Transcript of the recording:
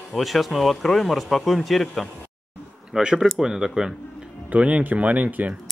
Вот сейчас мы его откроем и распакуем телек-то. Вообще прикольный такой. Тоненький, маленький.